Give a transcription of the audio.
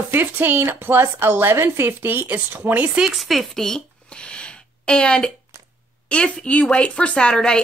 15 plus $11.50 is $26.50. And if you wait for Saturday